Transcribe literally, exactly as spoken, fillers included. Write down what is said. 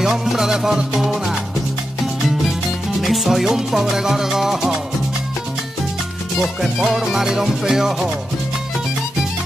Hombre de fortuna, ni soy un pobre gorgojo. Busqué por marido un piojo.